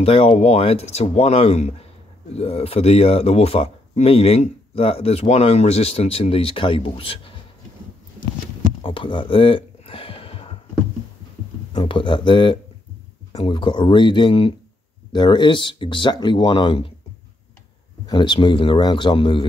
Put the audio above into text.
They are wired to 1 ohm for the woofer, meaning that there's 1 ohm resistance in these cables. I'll put that there. I'll put that there. And we've got a reading. There it is, exactly 1 ohm. And it's moving around because I'm moving.